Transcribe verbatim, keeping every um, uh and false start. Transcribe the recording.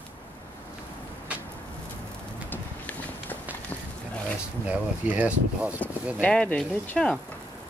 Hestun ew yê hestu dihas dibe. Erê lê ça?